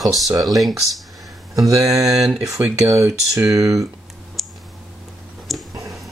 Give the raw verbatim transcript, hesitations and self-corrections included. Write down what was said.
Course, uh, links. And then if we go to